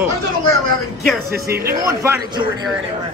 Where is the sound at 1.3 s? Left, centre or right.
Right.